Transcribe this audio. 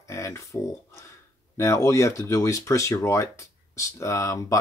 and 4. Now all you have to do is press your right button.